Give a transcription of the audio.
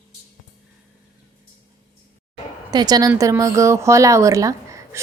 त्याच्यानंतर मग हॉल आवरला.